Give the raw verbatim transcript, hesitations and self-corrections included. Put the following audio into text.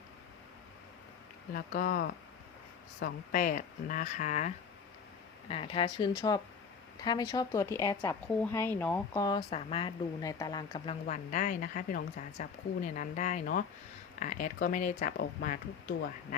แล้วก็ สองแปด นะคะ อ่าถ้าชื่นชอบ ถ้าไม่ชอบตัวที่แอดจับคู่ให้เนาะก็สามารถดูในตารางกำลังวันได้นะคะ พี่น้องจ๋าจับคู่ในนั้นได้เนาะ อ่าแอดก็ไม่ได้จับออกมาทุกตัวนะ